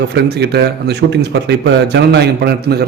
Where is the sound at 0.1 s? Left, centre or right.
Right.